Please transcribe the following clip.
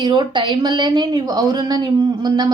ಇರೋ ಟೈಮಲ್ಲೇ ನೀವು ಅವರನ್ನು ನಿಮ್ಮನ್ನ.